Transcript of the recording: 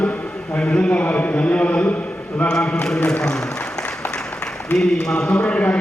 నిజంగా వారికి ధన్యవాదాలు, శుభాకాంక్షలు తెలియజేస్తాము. దీన్ని మన సూపరింటెండెంట్ గారి.